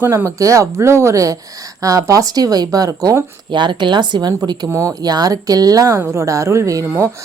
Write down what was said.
நமக்கு அவ்வளோ ஒரு பாசிட்டிவ் வைப்பாக இருக்கும். யாருக்கெல்லாம் சிவன் பிடிக்குமோ, யாருக்கெல்லாம் அவரோட அருள் வேணுமோ.